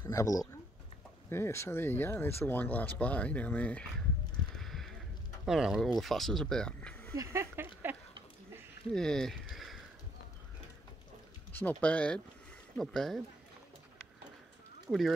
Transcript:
And have a look. Yeah, so there you go. There's the Wineglass Bay down there. I don't know what all the fuss is about. Yeah. It's not bad. Not bad. What do you